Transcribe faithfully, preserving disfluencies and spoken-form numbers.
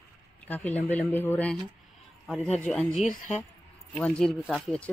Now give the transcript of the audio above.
काफ़ी लंबे लंबे हो रहे हैं। और इधर जो अंजीर है वो अंजीर भी काफ़ी अच्छे।